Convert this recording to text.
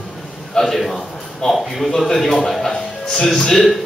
了解吗？哦，比如说这地方我们来看，此时。